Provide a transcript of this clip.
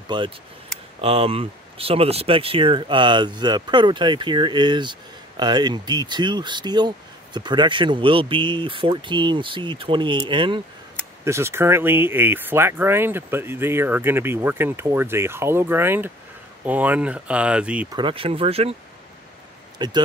But some of the specs here, the prototype here is in D2 steel. The production will be 14C28N. This is currently a flat grind, but they are going to be working towards a hollow grind on the production version. It